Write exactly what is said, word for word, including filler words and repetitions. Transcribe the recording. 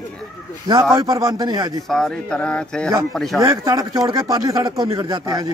यहाँ कोई प्रबंध नहीं है जी। सारी तरह से हम परेशान। एक सड़क छोड़ के परली सड़क को निकल जाते हैं जी।